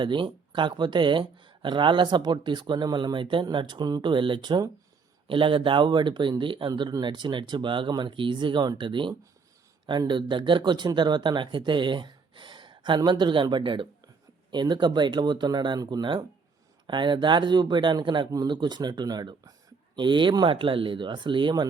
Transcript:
అది కాకపోతే రాళ్ళ సపోర్ట్ తీసుకొని మనమైతే నడుచుకుంటూ వెళ్ళొచ్చు. ఇలాగ దావ పడిపోయింది. అందరూ నడిచి నడిచి బాగా మనకి ఈజీగా ఉంటుంది. అండ్ దగ్గరకు వచ్చిన తర్వాత నాకైతే హనుమంతుడు కనపడ్డాడు. ఎందుకబ్బా ఇట్లా పోతున్నాడు అనుకున్నా. ఆయన దారి చూపించడానికి నాకు ముందుకు వచ్చినట్టున్నాడు. ఏం మాట్లాడలేదు అసలు. ఏం.